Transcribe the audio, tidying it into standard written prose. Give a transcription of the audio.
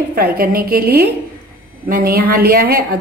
Fry करने के लिए मैंने यहाँ लिया है।